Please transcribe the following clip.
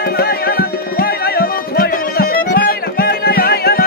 Ay yana, oyna yolu toyunda, oyna oyna ay yana.